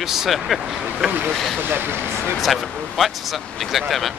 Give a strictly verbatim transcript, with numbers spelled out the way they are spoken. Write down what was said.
C'est cool, là, ça fait de la publicité. Ça fait... Ouais, c'est ça, exactement.